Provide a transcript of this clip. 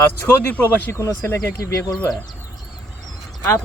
Saudi প্রবাসী কোনো ছেলেকে কি বিয়ে করবে?